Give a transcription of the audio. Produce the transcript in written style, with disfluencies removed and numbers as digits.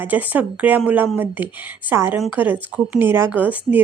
माझ्या सगळ्या मुलांमध्ये सारंग खरंच खूप निरागस.